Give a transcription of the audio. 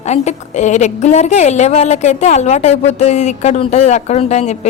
అంటే రెగ్యులర్గా వెళ్ళే వాళ్ళకైతే అలవాటు అయిపోతుంది, ఇది ఇక్కడ ఉంటుంది, ఇది అక్కడ ఉంటుంది అని చెప్పి.